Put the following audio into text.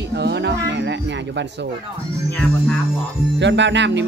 เออเนาะ แม่นและ ย่าอยู่บ้านโศก ย่าบ่ถามบ่ ส่วนบ่าวน้ำนี่